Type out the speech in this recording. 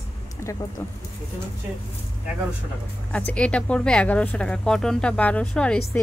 এটা কত? এটা হচ্ছে 1100 টাকা। আচ্ছা, এটা পড়বে 1100 টাকা। কটনটা 1200 আর এই।